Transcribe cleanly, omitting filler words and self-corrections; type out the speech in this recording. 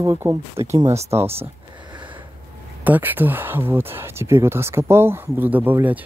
Ком, таким и остался. Так что вот, теперь вот раскопал, буду добавлять.